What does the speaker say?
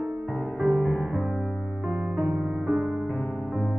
(no speech)